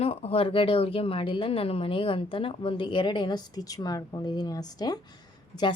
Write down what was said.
ಹೊರಗಡೆ ಅವ್ರಿಗೆ ಮಾಡಿಲ್ಲ. ನಾನು ಮನೆಗೆ ಅಂತ ಒಂದು ಎರಡೇನೋ ಸ್ಟಿಚ್ ಮಾಡ್ಕೊಂಡಿದ್ದೀನಿ ಅಷ್ಟೇ. ಜಾಸ್ತಿ.